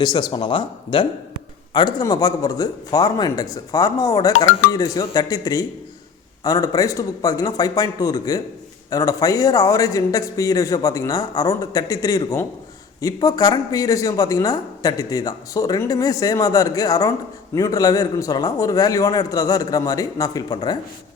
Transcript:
Discuss பண்ணலாம். தென் அடுத்து நம்ம பார்க்க போகிறது pharma index. ஃபார்மாவோட current BE ratio 33. அதனோட price to book பார்த்தீங்கன்னா 5.2 இருக்குது. அதனோட 5 year average index PE ratio பார்த்தீங்கன்னா அரௌண்ட் 33 இருக்கும். இப்போ current BE ratio பார்த்தீங்கன்னா 33 தான். ஸோ ரெண்டுமே சேமாக தான் இருக்குது. அரௌண்ட் நியூட்ரலாகவே இருக்குன்னு சொல்லலாம். ஒரு வேல்யூவான இடத்துல தான் இருக்கிற மாதிரி நான் ஃபீல் பண்ணுறேன்.